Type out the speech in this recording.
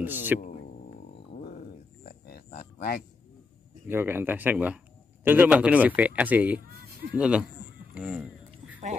Sip. Yo kayak entesek, Mbah. Tuh, Mbah, kene, Mbah. VS iki. Tuh.